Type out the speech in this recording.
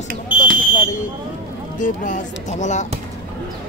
खेलाडी देवराज धमला।